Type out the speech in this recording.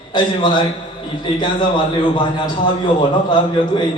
အဲ့ဒီမှာဒီလှေကမ်းစပ်မှာလှေကိုဘာညာထားပြီးတော့ပေါ့နော်ထားပြီးတော့သူ့အိမ်။